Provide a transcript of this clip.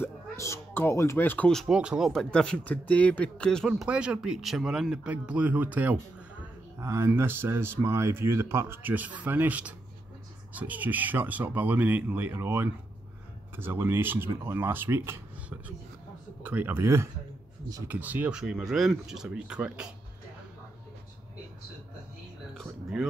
Scotland's West Coast Walk's a little bit different today because we're in Pleasure Beach and we're in the Big Blue Hotel. And this is my view. The park's just finished, so it's just shut, sort of illuminating later on because the illuminations went on last week, so it's quite a view. As you can see, I'll show you my room, just a wee quick view.